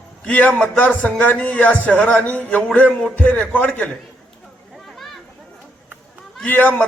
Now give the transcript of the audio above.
की या मतदारसंघाने, या शहराने एवढे मोठे रेकॉर्ड केले की या.